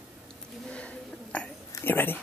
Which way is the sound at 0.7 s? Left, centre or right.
Centre.